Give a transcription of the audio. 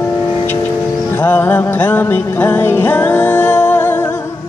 Kalau kami kaya.